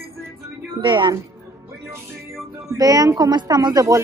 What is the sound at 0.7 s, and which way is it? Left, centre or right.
A woman's voice, centre.